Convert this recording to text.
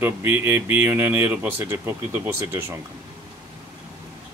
Of B, A B union এর উপসেটের প্রকৃত উপসেটের সংখ্যা।